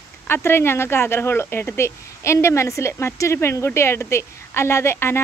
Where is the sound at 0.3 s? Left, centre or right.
Left.